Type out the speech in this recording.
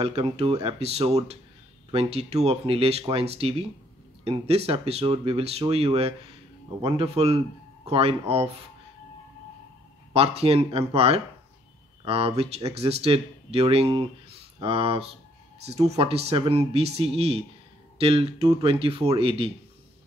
Welcome to episode 22 of Nilesh Coins TV. In this episode, we will show you a wonderful coin of Parthian Empire, which existed during 247 BCE till 224 AD.